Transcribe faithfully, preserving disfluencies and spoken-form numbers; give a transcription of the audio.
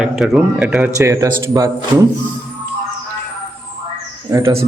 একটা রুম, এটা হচ্ছে attached bathroom, attach.